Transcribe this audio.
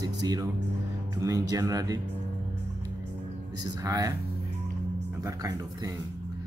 60 to mean generally this is higher and that kind of thing.